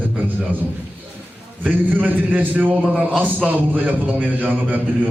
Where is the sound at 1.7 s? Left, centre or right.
Right.